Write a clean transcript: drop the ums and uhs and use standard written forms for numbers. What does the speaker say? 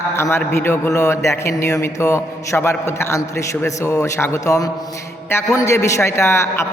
আমার ভিডিওগুলো দেখেন নিয়মিত, সবার প্রতি আন্তরিক শুভেচ্ছা ও স্বাগতম। এখন যে বিষয়টা।